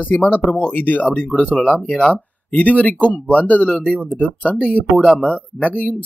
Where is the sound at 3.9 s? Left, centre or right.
Left.